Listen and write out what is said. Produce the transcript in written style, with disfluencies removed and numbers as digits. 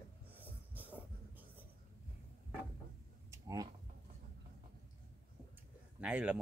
Nãy lụm.